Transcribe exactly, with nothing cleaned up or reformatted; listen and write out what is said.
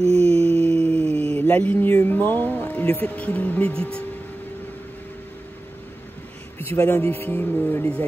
C'est l'alignement, le fait qu'ils méditent. Puis tu vois dans des films, les